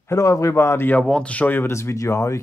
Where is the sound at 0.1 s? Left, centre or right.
Left.